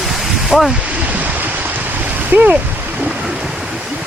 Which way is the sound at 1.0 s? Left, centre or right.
Right.